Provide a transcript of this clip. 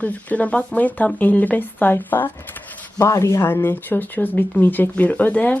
Gözüktüğüne bakmayın, tam 55 sayfa var yani. Çöz çöz bitmeyecek bir ödev.